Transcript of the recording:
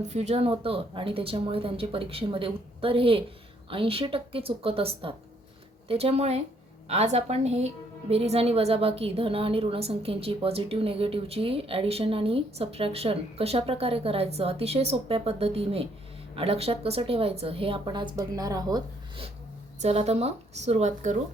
Confusion होतं आणि त्याच्यामुळे त्यांचे परीक्षेमध्ये उत्तर हे 80% चुकत असतात. त्याच्यामुळे आज आपण हे बेरीज आणि वजाबाकी, धन आणि ऋणसंख्येची, पॉझिटिव्ह निगेटिव्हची ॲडिशन आणि सबट्रॅक्शन कशा प्रकारे करायचं, अतिशय सोप्या पद्धतीने लक्षात कसं ठेवायचं, हे आपण आज बघणार आहोत. चला तर मग सुरुवात करू.